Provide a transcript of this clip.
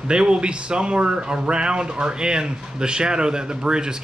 They will be somewhere around or in the shadow that the bridge is